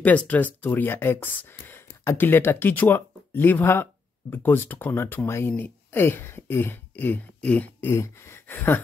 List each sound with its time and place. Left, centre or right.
0.0 s speech: left
7.9 s speech: left
8.5 s speech: left